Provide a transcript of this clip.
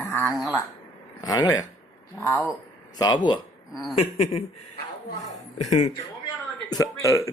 ആങ്ങള. ആങ്ങളെയാ? സാവു. സാബുവാ?